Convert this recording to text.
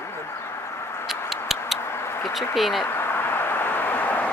Get your peanut.